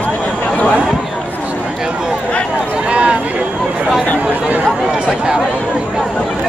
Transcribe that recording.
Just like.